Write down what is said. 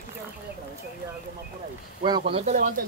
Bueno, cuando él te levante el